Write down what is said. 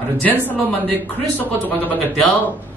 Aro jensalo mande Kristoko jokatgipa Gitel.